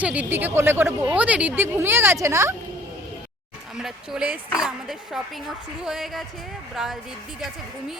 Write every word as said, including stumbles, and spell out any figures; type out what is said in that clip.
ঋদ্ধিকে কোলে করে, ও ঋদ্ধি ঘুমিয়ে গেছে না? আমরা চলে এসেছি, আমাদের শপিংও শুরু হয়ে গেছে। ঋদ্ধি গেছে ঘুমিয়ে।